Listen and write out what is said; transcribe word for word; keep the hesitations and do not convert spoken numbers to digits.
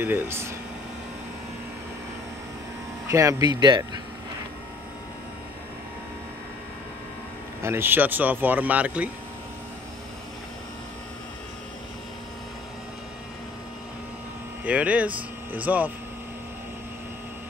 It is. Can't beat that. And it shuts off automatically. There it is. It's off.